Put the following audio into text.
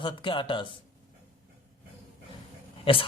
সাতকে 28।